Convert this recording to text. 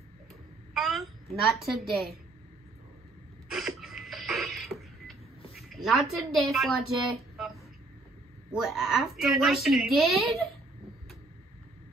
Huh? Not today. Not today, Flau'jae. What, after what she did?